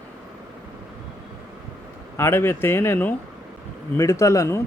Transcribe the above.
అడవి తేనెను మిడతలను.